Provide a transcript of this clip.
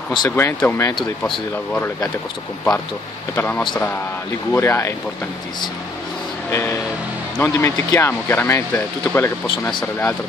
Conseguente aumento dei posti di lavoro legati a questo comparto che per la nostra Liguria è importantissimo. Non dimentichiamo chiaramente tutte quelle che possono essere le altre